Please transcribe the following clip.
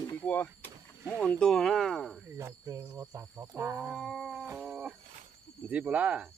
Npua muab ua ntug na. Ntxiv puas lawm?